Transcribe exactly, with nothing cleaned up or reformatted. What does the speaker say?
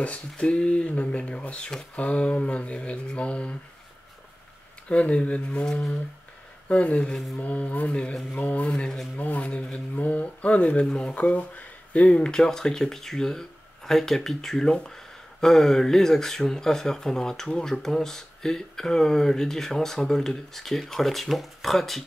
Cité, une amélioration arme, un événement, un événement, un événement, un événement, un événement, un événement, un événement encore, et une carte récapitula- récapitulant euh, les actions à faire pendant un tour, je pense, et euh, les différents symboles de dés, ce qui est relativement pratique.